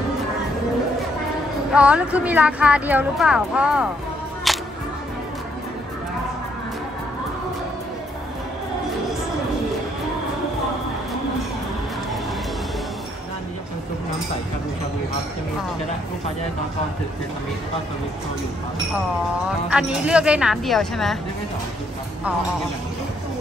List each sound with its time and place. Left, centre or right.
1.7 s speech: centre
4.5 s music: centre
19.7 s speech: centre